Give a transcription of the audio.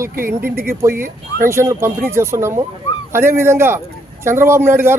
ఇంటింటికి పోయి పెన్షన్లు పంపిణీ చేస్తున్నాము. అదేవిధంగా చంద్రబాబు నాయుడు గారు.